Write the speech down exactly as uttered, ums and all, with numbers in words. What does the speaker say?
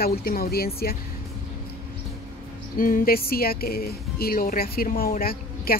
Última audiencia decía que, y lo reafirmo ahora, que